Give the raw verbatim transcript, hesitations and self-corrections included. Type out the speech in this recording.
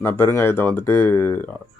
நான் பெருங்காயத்தை வந்துட்டு.